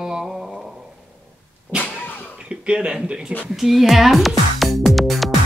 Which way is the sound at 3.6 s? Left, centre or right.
Centre.